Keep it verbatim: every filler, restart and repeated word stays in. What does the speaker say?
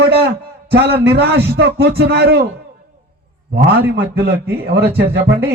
కూడా చాలా నిరాశతో కూర్చున్నారు. వారి మధ్యలోకి ఎవరు వచ్చారు చెప్పండి?